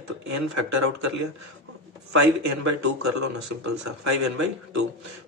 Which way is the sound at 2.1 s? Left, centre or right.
Right.